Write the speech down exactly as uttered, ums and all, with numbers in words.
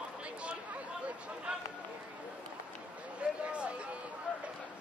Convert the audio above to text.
Like she had, like she had like very like she had like lighting.